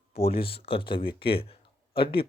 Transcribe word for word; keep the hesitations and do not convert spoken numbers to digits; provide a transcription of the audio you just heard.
Police ಕರ್ತವ್ಯಕ್ಕೆ ಅಡ್ಡಿ.